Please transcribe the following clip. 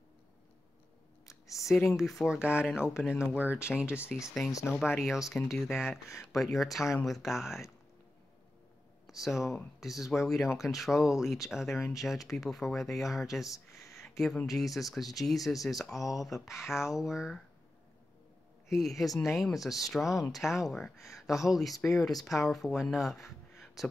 Sitting before God and opening the Word changes these things. Nobody else can do that but your time with God. So this is where we don't control each other and judge people for where they are. Just give them Jesus, because Jesus is all the power. His name is a strong tower. The Holy Spirit is powerful enough to